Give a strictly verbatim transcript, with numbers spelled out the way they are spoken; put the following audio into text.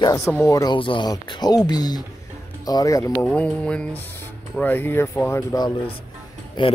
Got some more of those uh, Kobe. Uh, they got the maroon ones right here for a hundred dollars. And